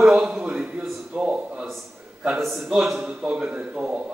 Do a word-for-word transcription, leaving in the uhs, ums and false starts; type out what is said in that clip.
Moj odgovor je bio za to, kada se dođe do toga da je to.